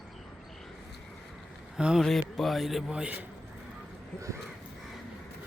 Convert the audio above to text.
আরে ভাই রে ভাই।